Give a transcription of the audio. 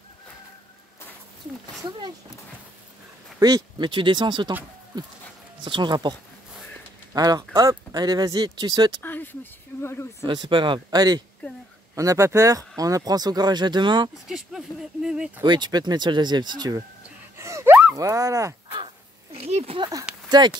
Tu me sauvage. Oui, mais tu descends en sautant. Ça changera pas. Alors, hop, allez, vas-y, tu sautes. Ah, je me suis fait mal aussi. C'est pas grave. Allez. Connard. On n'a pas peur, on apprend son courage à deux mains. Est-ce que je peux me mettre? Oui, tu peux te mettre sur le deuxième si tu veux. Voilà. Rip. Tac.